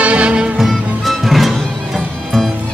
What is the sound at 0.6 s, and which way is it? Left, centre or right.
Music, centre.